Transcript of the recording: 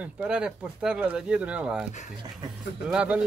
Imparare a portarla da dietro in avanti. La